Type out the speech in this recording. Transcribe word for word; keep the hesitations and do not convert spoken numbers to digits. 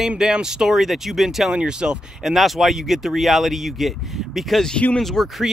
Same damn story that you've been telling yourself, and that's why you get the reality you get. Because humans were created.